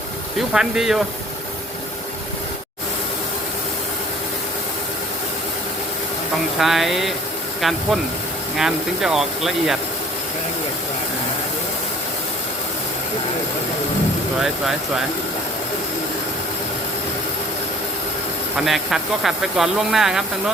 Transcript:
ผิวพรรณดีอยู่ ต้องใช้การพ่นงานถึงจะออกละเอียด ละเอียดกว่า สวยสวยสวย แผนกขัดก็ขัดไปก่อนล่วงหน้าครับทางโน้น